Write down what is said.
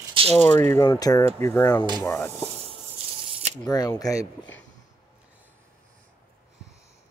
Or you're going to tear up your ground rod, ground cable.